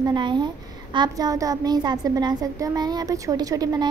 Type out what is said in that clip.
बनाए हैं, आप चाहो तो अपने हिसाब से बना सकते हो। मैंने यहाँ पे छोटे छोटे बनाए।